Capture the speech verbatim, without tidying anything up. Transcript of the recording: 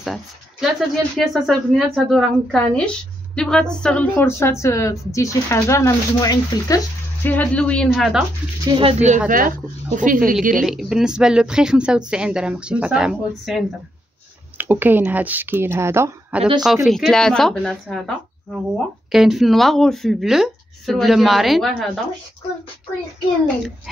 ثلاثة ديال البياسات البنات، هادو راهم caniche. اللي بغات تستغل الفرصة تدي شي حاجة، هنا مجموعين في الكرش. في هاد اللوين هذا، في هاد le vert، وفيه ال gris. بالنسبة le prix خمسة وتسعين درهم أختي فاطمة. خمسة وتسعين درهم. وكاين هذا الشكل هذا، هذا بقاو فيه ثلاثة. البنات هذا ها هو. كاين في ال noir وفي ال bleu، في ال bleu marine. هذا.